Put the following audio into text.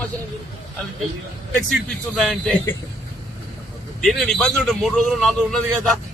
Flexi ఇప్పిస్తున్నాయంటే దీనికి ఇబ్బంది ఉంటుంది. 3 రోజులు 4 రోజులు ఉన్నది కదా.